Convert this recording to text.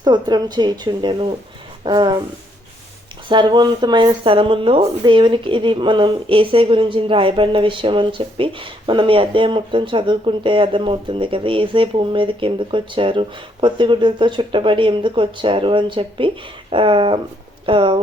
స్తోత్రం చేయుచుండెను. సర్వోన్నతమైన స్థలముల్లో దేవునికి, ఇది మనం యేసయ్య గురించి రాయబడిన విషయం అని చెప్పి మనం ఈ అధ్యాయం మొత్తం చదువుకుంటే అర్థమవుతుంది కదా. యేసయ్య భూమి మీదకి ఎందుకు వచ్చారు, పొత్తిగుడ్డలతో చుట్టబడి ఎందుకు వచ్చారు అని చెప్పి.